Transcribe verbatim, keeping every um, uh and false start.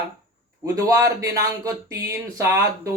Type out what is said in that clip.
बुधवार दिनांक तीन सात दोन.